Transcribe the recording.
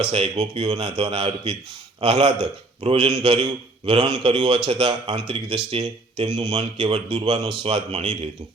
ગોપીઓના દ્વારા અર્પિત આહલાદક ભોજન ગ્રહણ કર્યું હોવા છતાં આંતરિક દ્રષ્ટિએ તેમનું મન કેવળ દુર્વાનો સ્વાદ માણી રહ્યું હતું.